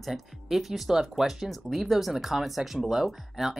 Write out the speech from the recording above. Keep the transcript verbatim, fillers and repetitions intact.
If you still have questions, leave those in the comment section below, and I'll